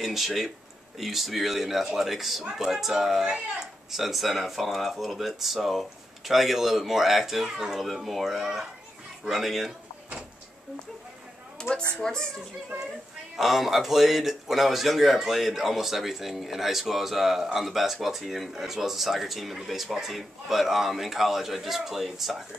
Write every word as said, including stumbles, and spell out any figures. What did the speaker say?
In shape. I used to be really into athletics, but uh, since then I've fallen off a little bit. So try to get a little bit more active, a little bit more uh, running in. What sports did you play? Um, I played, when I was younger, I played almost everything. In high school, I was uh, on the basketball team as well as the soccer team and the baseball team. But um, in college, I just played soccer.